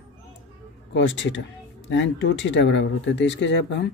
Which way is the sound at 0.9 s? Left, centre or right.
Left.